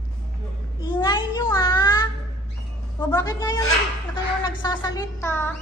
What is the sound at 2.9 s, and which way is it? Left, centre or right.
Speech, centre.